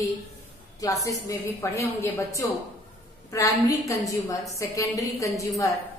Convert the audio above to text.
Classes में भी पढ़े होंगे बच्चों, primary consumer, secondary consumer.